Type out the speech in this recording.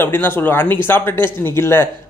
அப்படின்னு தான் சொல்லுவாங்க. அன்றைக்கி சாப்பிட்ட டேஸ்ட் இன்றைக்கி இல்லை.